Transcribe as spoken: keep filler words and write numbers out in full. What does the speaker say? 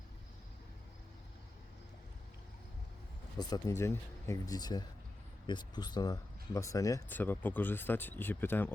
Ostatni dzień, jak widzicie, jest pusto na basenie. Trzeba pokorzystać i się pytałem.